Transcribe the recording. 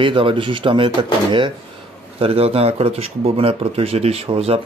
Ale když už tam je, tak tam je. Tady ten akorát trošku blbne, protože když ho zapnu,